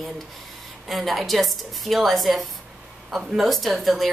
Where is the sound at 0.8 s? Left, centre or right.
Centre.